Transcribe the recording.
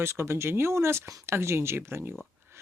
Wojsko będzie nie u nas, a gdzie indziej broniło.